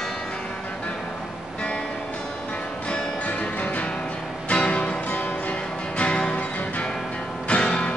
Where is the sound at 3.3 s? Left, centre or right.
Left.